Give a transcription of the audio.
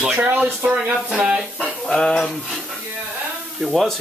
Charlie's throwing up tonight. It was.